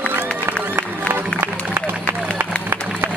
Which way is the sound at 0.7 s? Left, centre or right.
Right.